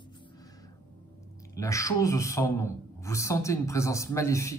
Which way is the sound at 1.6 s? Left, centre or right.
Centre.